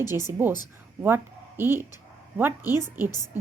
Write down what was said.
J.C. Bose. What is its